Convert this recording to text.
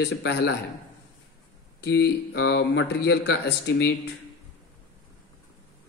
जैसे पहला है कि मटेरियल का एस्टिमेट।